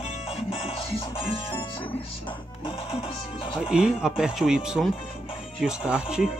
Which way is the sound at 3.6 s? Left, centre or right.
Centre.